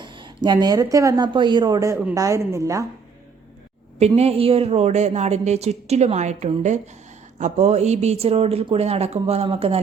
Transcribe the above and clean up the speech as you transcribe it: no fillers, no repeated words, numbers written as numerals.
ഞാൻ നേരത്തെ വന്നപ്പോൾ ഈ റോഡ് ഉണ്ടായിരുന്നില്ല. പിന്നെ ഈ ഒരു റോഡ് നാടിന്റെ ചുറ്റിലുമായിട്ടുണ്ട്. അപ്പോൾ ഈ ബീച്ച് റോഡിൽ കൂടി നടക്കുമ്പോൾ നമുക്ക്